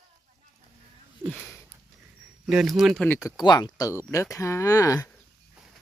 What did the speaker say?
เดิ่นเฮือนเพิ่นนี่ก็กว้างเติบเด้อค่ะ